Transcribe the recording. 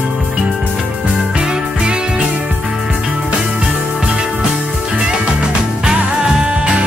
(no speech)